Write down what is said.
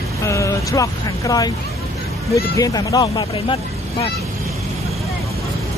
ឆ្លោះខាងក្រោយមួយចំហៀងតែម្ដងបាទប្រិមិត្តបាទ។